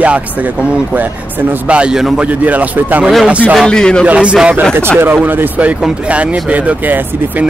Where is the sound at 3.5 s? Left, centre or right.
Centre.